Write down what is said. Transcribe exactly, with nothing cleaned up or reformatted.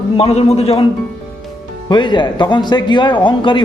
মানুষের মধ্যে যখন হয়ে যায়, তখন সে কী হয়? অহংকারী।